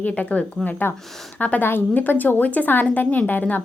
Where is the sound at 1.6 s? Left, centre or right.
Left.